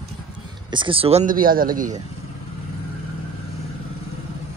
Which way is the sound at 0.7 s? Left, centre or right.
Centre.